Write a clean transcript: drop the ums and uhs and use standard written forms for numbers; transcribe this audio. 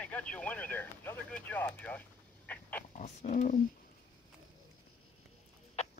I got you a winner there. Another good job, Josh. Awesome.